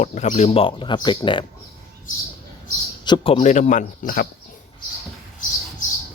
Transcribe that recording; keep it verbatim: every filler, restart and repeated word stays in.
ดนะครับ ลืมบอกนะครับเหล็กแหนบ ชุบคมด้วยน้ำมันนะครับ